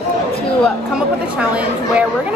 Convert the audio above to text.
To come up with a challenge where we're gonna